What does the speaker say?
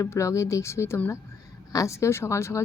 ব্লগে দেখছোই তোমরা। আজকেও সকাল সকাল।